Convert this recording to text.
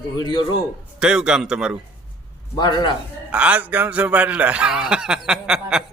Video જો. કયું ગામ તમારું? બારડા. આ જ ગામ છે બાટલા.